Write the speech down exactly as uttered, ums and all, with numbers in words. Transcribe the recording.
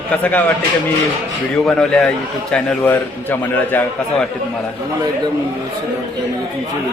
कसं काय वाटते का मी व्हिडिओ बनवल्या यूट्यूब चॅनलवर तुमच्या मंडळाच्या, कसं वाटते तुम्हाला? आम्हाला एकदम व्यवस्थित वाटतं, म्हणजे तुमचे.